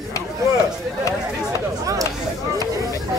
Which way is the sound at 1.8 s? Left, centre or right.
Right.